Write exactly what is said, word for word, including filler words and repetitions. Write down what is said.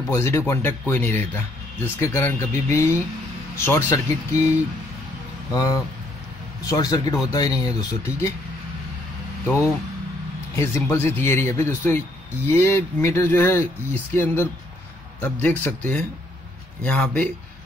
Positive contact कोई नहीं रहता, जिसके कारण कभी भी शॉर्ट सर्किट की शॉर्ट सर्किट होता ही नहीं है दोस्तों, ठीक है। तो ये सिंपल सी थियरी है। अभी दोस्तों ये मीटर जो है इसके अंदर आप देख सकते हैं यहाँ पे।